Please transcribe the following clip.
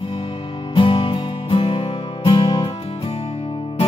(no speech)